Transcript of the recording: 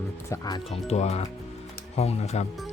สะอาดของตัว ห้องนะครับ